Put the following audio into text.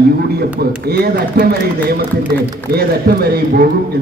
UDF ഏതറ്റം വരെ, നിയമത്തിന്റെ ഏതറ്റം വരെയും പോകും.